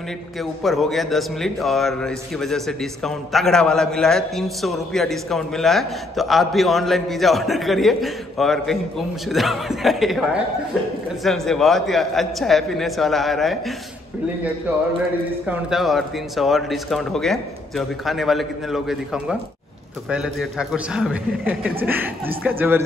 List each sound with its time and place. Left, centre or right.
0.4 s a man's voice: centre
15.4 s a man's voice: centre